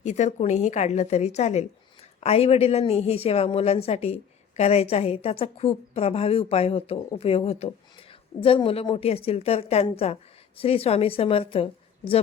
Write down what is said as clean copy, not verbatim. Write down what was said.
इतर कुणीही काढलं तरी चालेल. आई वडिलांनी ही सेवा मुलांसाठी करायचं आहे, त्याचा खूप प्रभावी उपाय होतो, उपयोग होतो. जर मुलं मोठी असतील तर त्यांचा श्री स्वामी समर्थ जप.